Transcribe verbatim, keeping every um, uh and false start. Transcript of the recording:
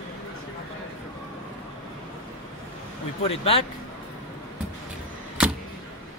We put it back.